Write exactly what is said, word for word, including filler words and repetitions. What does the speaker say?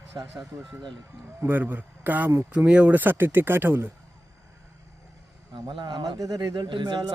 सहा सात वर्ष झाले. बरं बरं का मग तुम्ही एवढं सातत्य का ठेवलं? आम्हाला आम्हाला त्याचा रिझल्ट मिळाला.